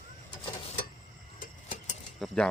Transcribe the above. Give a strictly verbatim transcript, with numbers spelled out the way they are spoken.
กับยาว